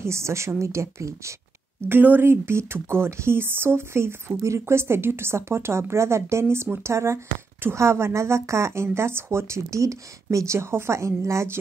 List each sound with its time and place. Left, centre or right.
0.0 s speech: right
1.9 s speech: right
3.1 s speech: right
3.3 s a woman's voice: right
6.4 s a woman's voice: right